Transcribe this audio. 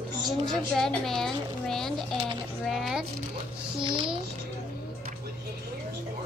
Gingerbread Man ran and ran. He.